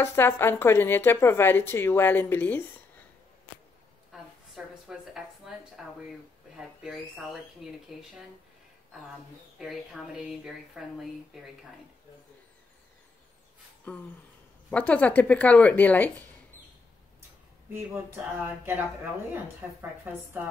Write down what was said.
Staff and coordinator provided to you while in Belize? Service was excellent. We had very solid communication, very accommodating, very friendly, very kind. What was a typical work day like? We would get up early and have breakfast.